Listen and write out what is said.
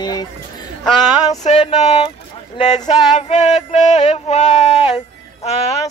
En ce nom, les aveugles voient. En